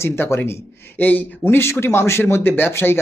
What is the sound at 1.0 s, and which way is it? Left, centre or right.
Speech, left.